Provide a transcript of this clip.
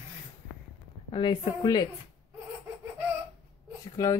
Ăla e săculeț. Și Claudia.